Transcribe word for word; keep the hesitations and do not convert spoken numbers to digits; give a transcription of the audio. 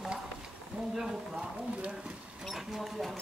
Rondeur au pas, rondeur. Attention à tes.